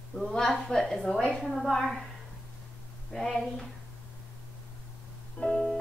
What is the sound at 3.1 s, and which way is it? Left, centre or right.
Speech, centre.